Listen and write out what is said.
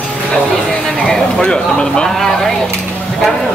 Oh iya teman-teman.